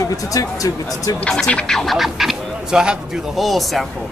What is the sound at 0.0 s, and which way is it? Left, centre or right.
Speech, left.